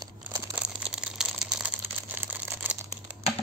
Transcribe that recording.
(no speech)